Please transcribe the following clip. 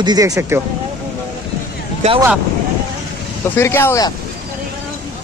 खुद ही देख सकते हो। क्या हुआ तो फिर क्या हो गया?